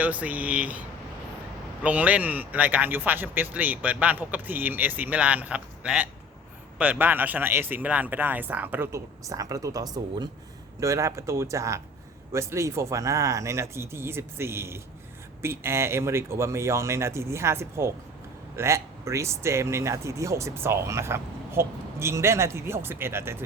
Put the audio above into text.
ลซี ลงเล่นรายการยูฟ่าแชมเปี้ยนส์ลีกเปิดบ้านพบกับทีมเอซีมิลานนะครับ และ เปิดบ้านเอาชนะเอซีมิลานไปได้ 3 ประตูต่อ 0 โดยได้ประตูจากเวสลีย์โฟฟาน่าในนาทีที่ 24 ปีแอร์เอเมริกโอบาเมยองในนาทีที่ 56 และริสเจมในนาทีที่ 62 นะครับ 6 ยิงได้นาทีที่ 61อ่ะแต่